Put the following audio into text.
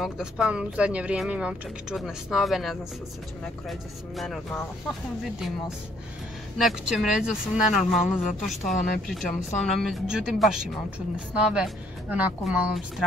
Mogu da spavam, u zadnje vrijeme imam čak i čudne snove, ne znam, sad će mi neko reći da sam nenormalna. Vidimo se. Neko će mi reći da sam nenormalna zato što ne pričam o snovima, međutim baš imam čudne snove, onako malo.